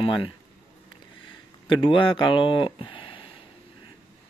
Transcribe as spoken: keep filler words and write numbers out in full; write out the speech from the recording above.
Kedua, kalau